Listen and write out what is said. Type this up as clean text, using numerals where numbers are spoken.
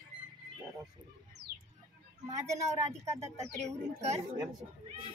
माझं नाव राधिका दत्तात्रय उरुणकर.